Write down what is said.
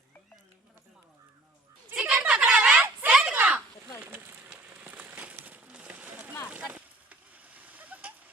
Chicken பக்கோடாவை சேர்த்துக்கலாம்.